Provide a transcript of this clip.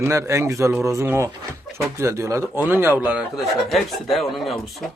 En güzel horozun o. Çok güzel diyorlardı. Onun yavruları arkadaşlar. Hepsi de onun yavrusu.